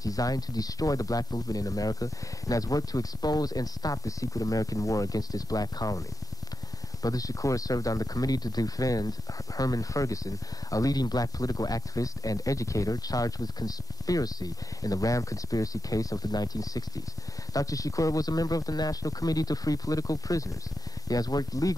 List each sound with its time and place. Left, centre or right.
0.0 s speech: left